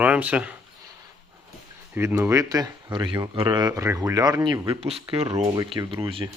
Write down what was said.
Стараємося відновити регулярні випуски роликів, друзі.